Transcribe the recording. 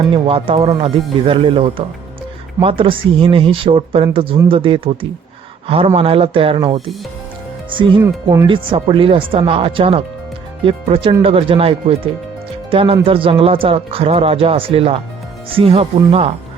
वातावरण अधिक बिथरलेलं होतं. मात्र सिंहीणही शेवटपर्यंत झुंज देत होती, हार मानायला तयार नव्हती. सिंहीण कोंडीत सापडलेली असताना अचानक एक प्रचंड गर्जना ऐकू येते. त्यानंतर जंगलाचा खरा राजा असलेला सिंह पुन्हा.